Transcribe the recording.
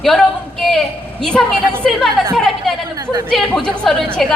여러분께 이상일은 쓸만한 사람이라는 품질 보증서를 제가.